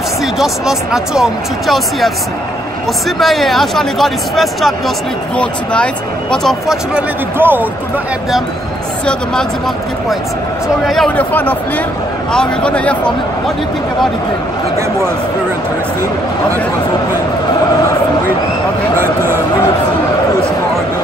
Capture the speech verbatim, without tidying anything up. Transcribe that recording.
F C just lost at home to Chelsea F C. Osimhen actually got his first Champions League goal tonight, but unfortunately the goal could not help them save the maximum three points. So we are here with a fan of Lille, and we're going to hear from him. What do you think about the game? The game was very interesting. Okay. That was open for the last win. Okay. But uh, we need to push more harder.